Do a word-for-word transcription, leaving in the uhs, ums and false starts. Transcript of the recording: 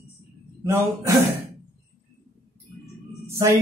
Now sine.